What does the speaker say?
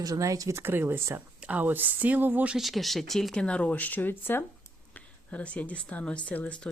Вже навіть відкрилися. А ось ці ловушечки ще тільки нарощуються. Зараз я дістану ось цей листочок.